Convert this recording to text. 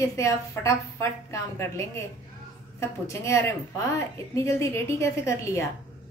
जिससे आप फटाफट काम कर लेंगे। सब पूछेंगे अरे वाह इतनी जल्दी रेडी कैसे कर लिया।